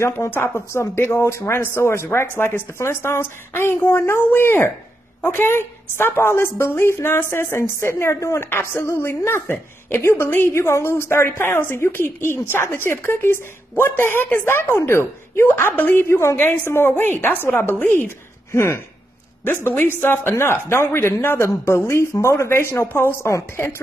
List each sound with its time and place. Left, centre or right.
0.0 s a woman's voice: left